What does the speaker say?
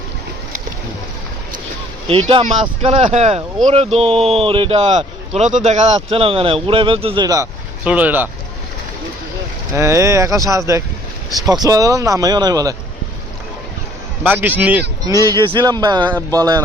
এটা মাঝখানে, হ্যাঁ, ওরে দৌড়, এটা তোরা তো দেখা যাচ্ছে না, ওখানে উড়ে ফেলতেছে এটা, ছোট এটা। হ্যাঁ, এই এখন শ্বাস দেখ, কক্সবাজারের নামেও নাই বলে। ভাগ্যিস নিয়ে গেছিলাম বলে।